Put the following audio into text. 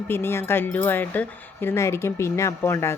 പിന്നെ ഞാൻ കല്ലുമായിട്ട് ഇരുന്നായിരിക്കും പിന്നെ അപ്പം ഉണ്ടാക്കുക.